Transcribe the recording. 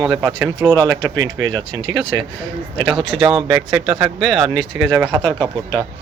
মধ্যে পাচ্ছেন, ফ্লোরাল একটা প্রিন্ট পেয়ে যাচ্ছেন, ঠিক আছে। এটা হচ্ছে জামা ব্যাক সাইডটা থাকবে, আর নিচ থেকে যাবে হাতার কাপড়টা।